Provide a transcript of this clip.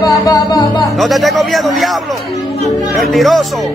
No te tengo miedo, diablo. Mentiroso.